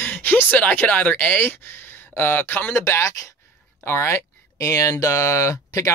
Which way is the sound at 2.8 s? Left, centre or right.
Left.